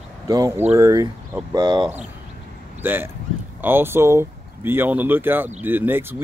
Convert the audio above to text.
Don't worry about that. Also, be on the lookout. The next week.